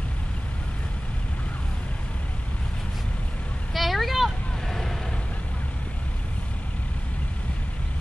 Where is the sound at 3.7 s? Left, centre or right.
Centre.